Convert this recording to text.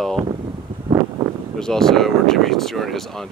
There's also where Jimmy Stewart is on.